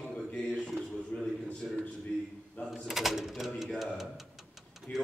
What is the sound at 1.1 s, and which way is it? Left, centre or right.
Speech, left.